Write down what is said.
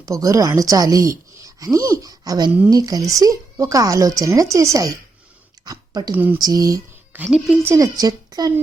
పొగరు అణచాలి అని అవన్నీ కలిసి ఒక ఆలోచన చేశాయి. అప్పటి నుంచి కనిపించిన చెట్లన్నీ.